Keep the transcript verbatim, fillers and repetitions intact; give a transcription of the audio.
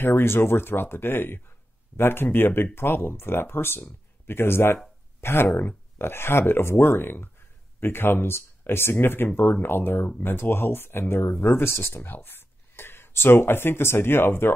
Carries over throughout the day, that can be a big problem for that person because that pattern, that habit of worrying becomes a significant burden on their mental health and their nervous system health. So I think this idea of there